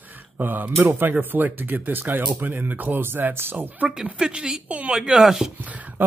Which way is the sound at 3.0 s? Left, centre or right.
Right.